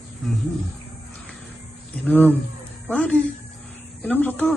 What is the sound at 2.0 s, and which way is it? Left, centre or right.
Speech, centre.